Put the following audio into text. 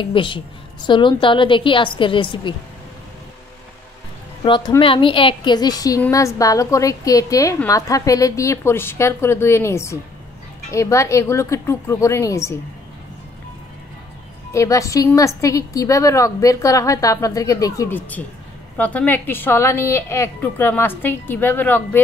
বেশি। চলুন তাহলে দেখি আজকের রেসিপি। প্রথমে আমি 1 কেজি শিং মাছ ভালো করে কেটে মাথা ফেলে দিয়ে পরিষ্কার করে ধুয়ে নিয়েছি। এবার এগুলোকে টুকরো করে নিয়েছি। এবার শিং মাছ থেকে কিভাবে রক বের করা হয় তা আপনাদেরকে দেখিয়ে দিচ্ছি। প্রথমে একটি শলা নিয়ে এক টুকরা মাছ থেকে কিভাবে রক বের